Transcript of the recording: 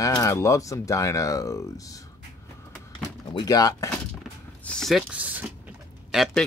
I love some dinos. And we got 6 epic.